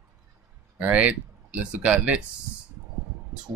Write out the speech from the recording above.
All right, let's look at this.